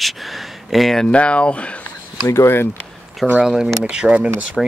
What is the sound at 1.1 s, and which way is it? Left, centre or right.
Speech, left.